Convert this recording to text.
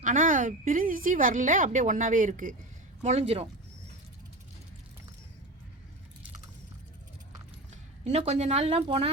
ஆனால் பிரிஞ்சிச்சு வரல, அப்படியே ஒன்றாவே இருக்குது, முளைஞ்சிரும். இன்னும் கொஞ்ச நாள்லாம் போனால்.